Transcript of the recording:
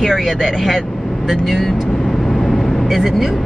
Area that had the nude, is it nude?